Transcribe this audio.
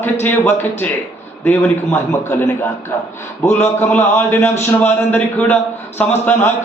ఒకటే ఒకటే. దేవునికి మహిమ కలుగును గాక. భూలోకములో ఆల్ డినామినేషన్ వారందరికీ కూడా సమస్త నాయకులు.